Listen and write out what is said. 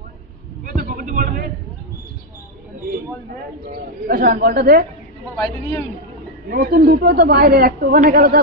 বলটা দে। নতুন দুটো তো বাইরে, একটা ওখানে গেল।